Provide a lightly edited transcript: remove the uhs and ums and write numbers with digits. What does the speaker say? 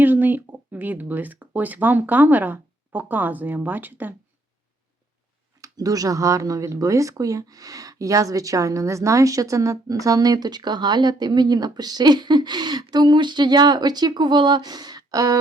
Ніжний відблиск. Ось вам камера показує, бачите? Дуже гарно відблискує. Я, звичайно, не знаю, що це за ниточка. Галя, ти мені напиши, тому що я очікувала.